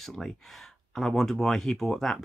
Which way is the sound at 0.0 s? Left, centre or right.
Centre.